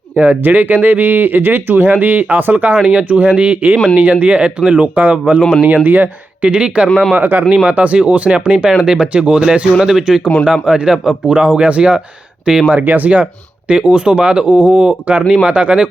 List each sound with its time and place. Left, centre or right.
0.2 s speech: right
5.6 s speech: right
6.4 s speech: right
7.2 s speech: right
7.5 s speech: right
12.7 s speech: right